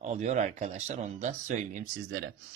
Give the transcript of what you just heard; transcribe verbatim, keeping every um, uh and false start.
alıyor arkadaşlar. Onu da söyleyeyim sizlere.